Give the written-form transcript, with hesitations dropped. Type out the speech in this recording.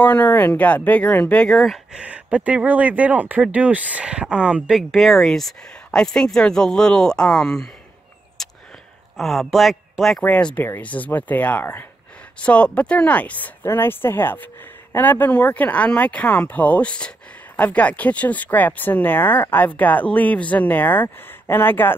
Corner and got bigger and bigger, but they don't produce big berries. I think they're the little black raspberries is what they are. So, but they're nice. They're nice to have. And I've been working on my compost. I've got kitchen scraps in there. I've got leaves in there. And I got